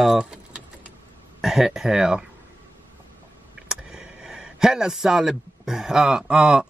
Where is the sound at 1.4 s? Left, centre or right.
Centre.